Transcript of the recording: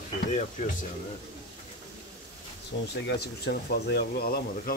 De yapıyoruz yani. Sonuçta gerçi bu sene fazla yavru alamadık ama.